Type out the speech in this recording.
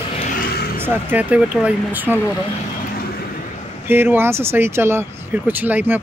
शायद कहते हुए थोड़ा इमोशनल हो रहा हूँ। फिर वहाँ से सही चला, फिर कुछ लाइफ में।